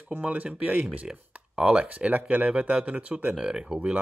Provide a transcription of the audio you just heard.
Kummallisimpia ihmisiä. Alex, eläkkeelle vetäytynyt sutenööri, huvila.